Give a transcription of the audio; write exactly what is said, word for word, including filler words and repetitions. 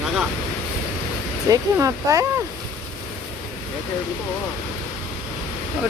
Take him up there.